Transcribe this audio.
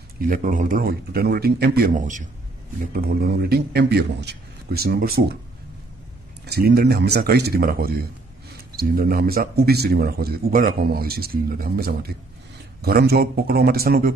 Electrode holder હોય તો તેનું રેટિંગ એમ્પિયરમાં હોય છે. ઇલેક્ટ્રોડ હોલ્ડરનું રેટિંગ એમ્પિયરમાં હોય છે. ક્વેશ્ચન નંબર 16, સિલિન્ડરને હંમેશા કઈ સ્થિતિમાં રાખવા જોઈએ? સિલિન્ડરને હંમેશા ઊભી સ્થિતિમાં રાખવા જોઈએ. ઊભા રાખવામાં આવે છે સિલિન્ડરને હંમેશા માટે. ગરમ જવાબ પકડવા માટે શાનો ઉપયોગ?